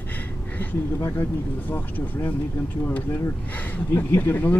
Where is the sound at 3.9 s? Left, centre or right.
Left.